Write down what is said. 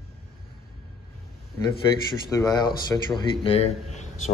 New fixtures throughout, central heat and air. So